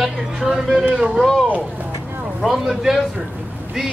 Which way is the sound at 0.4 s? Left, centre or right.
Centre.